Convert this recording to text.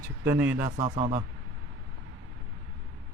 Çıktı Niğde Sasa'da.